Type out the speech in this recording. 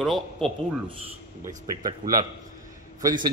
Populus, espectacular. Fue diseñado.